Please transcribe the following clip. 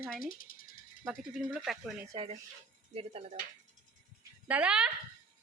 হয়নি, বাকি টিফিনগুলো প্যাক করে নিয়েছি। এই দেখো, গেটে তালা দেওয়া। দাদা।